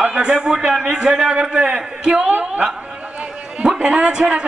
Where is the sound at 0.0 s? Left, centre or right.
Centre.